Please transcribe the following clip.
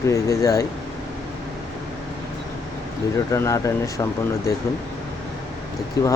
এগিয়ে যাই, ভিডিওটা না টেনে সম্পূর্ণ দেখুন। তো কীভাবে।